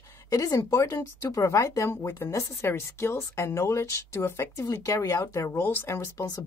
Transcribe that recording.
it is important to provide them with the necessary skills and knowledge to effectively carry out their roles and responsibilities.